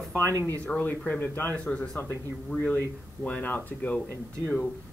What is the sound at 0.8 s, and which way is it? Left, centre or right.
Speech, left.